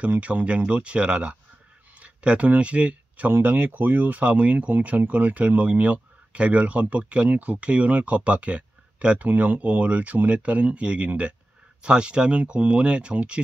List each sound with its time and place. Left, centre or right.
0.0 s speech: right
3.3 s speech: right